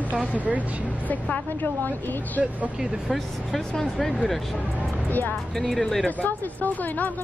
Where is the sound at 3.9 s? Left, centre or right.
Centre.